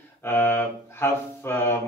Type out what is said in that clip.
Have.